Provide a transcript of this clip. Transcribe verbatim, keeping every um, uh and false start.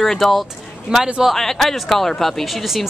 Adult. You might as well, I, I just call her Puppy. She just seems